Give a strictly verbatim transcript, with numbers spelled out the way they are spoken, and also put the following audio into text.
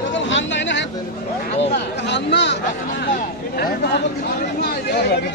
Hannah.